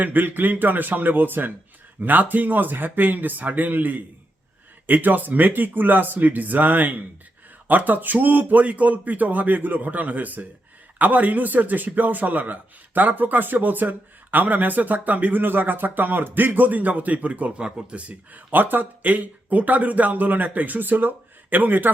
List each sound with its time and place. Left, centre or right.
0.0 s a man's voice: right